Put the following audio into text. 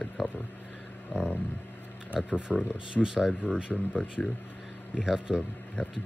Cover. I prefer the suicide version, but you have to.